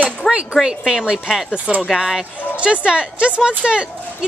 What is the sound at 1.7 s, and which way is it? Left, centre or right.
Speech, right.